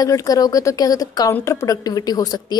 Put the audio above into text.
Regulate करोगे तो क्या होता है, काउंटर प्रोडक्टिविटी हो सकती है।